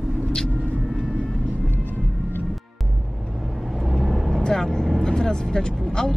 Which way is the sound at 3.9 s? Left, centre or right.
Centre.